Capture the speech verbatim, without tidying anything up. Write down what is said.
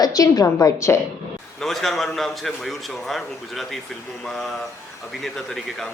સચિન બ્રહ્મભટ્ટ છે. નમસ્કાર, મારું નામ છે મયુર ચૌહાણ. હું ગુજરાતી ફિલ્મોમાં અભિનેતા તરીકે કામ.